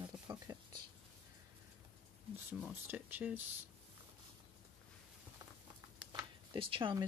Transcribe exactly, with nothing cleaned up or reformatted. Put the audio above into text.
Another pocket and some more stitches. This charm